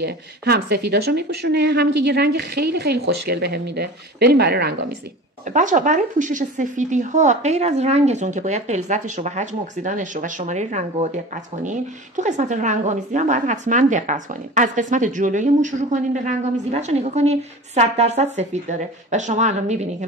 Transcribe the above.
هم سفیداشو میپوشونه، هم که یه رنگ خیلی خیلی خوشگل بهم می‌ده. بریم برای رنگ‌آمیزی. بچه‌ها برای پوشش سفیدی ها غیر از رنگتون که باید غلظتش رو و حجم اکسیدانش رو و شماره رنگ رو دقت کنین، تو قسمت رنگ‌آمیزی هم باید حتما دقت کنین. از قسمت جلوی مو شروع کنین به رنگ‌آمیزی. بچه‌ها نگاه کنین 100% سفید داره و شما الان می‌بینین که.